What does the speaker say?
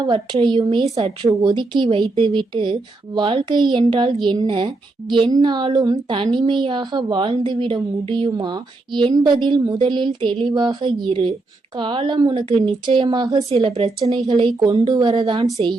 எல்லாவற்றையுமே சற்று ஒதுக்கி வைத்துவிட்டு, வாழ்க்கை என்றால் என்ன, என்னாலும் தனிமையாக வாழ்ந்துவிட முடியுமா என்பதில் முதலில் தெளிவாக இரு. காலம் உனக்கு நிச்சயமாக சில பிரச்சனைகளை கொண்டு வரதான் செய்யும்.